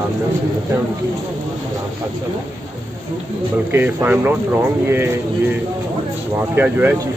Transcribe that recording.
में सुन्नत है उनकी, इमरान खान साहब। बल्कि if I am not wrong, ये वाक़या जो है चीफ।